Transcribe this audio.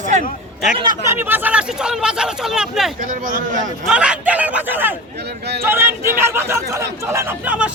চলেন আপনি, আমি বাজারে আসছি, চলেন বাজারে, চলেন আপনি, চলেন তেলের বাজারে, চলেন ডিমের বাজার, চলেন, চলেন আপনি আমার।